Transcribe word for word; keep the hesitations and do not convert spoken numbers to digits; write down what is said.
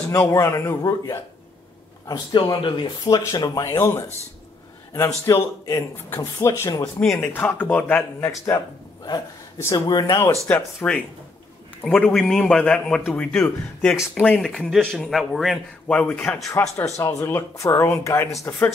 Know we're on a new route yet. I'm still under the affliction of my illness. And I'm still in confliction with me. And they talk about that in the next step. Uh, they said we're now at step three. What do we mean by that and what do we do? They explain the condition that we're in, why we can't trust ourselves or look for our own guidance to fix.